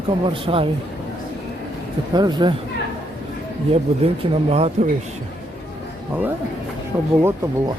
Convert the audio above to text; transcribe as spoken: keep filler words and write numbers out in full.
В Варшаві. Тепер вже є будинки набагато вище. Але що було, то було.